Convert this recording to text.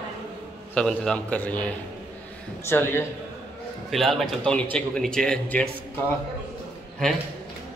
सब इंतज़ाम कर रही हैं। चलिए फ़िलहाल मैं चलता हूँ नीचे, क्योंकि नीचे जेंट्स का है।